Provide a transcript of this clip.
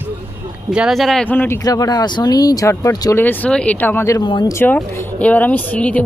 যারা যারা এখনও টিকরাপাড়া আসোনি ঝটপট চলে এসো। এটা আমাদের মঞ্চ। এবার আমি সিঁড়িতে।